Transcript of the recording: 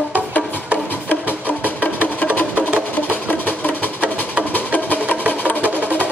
(no speech)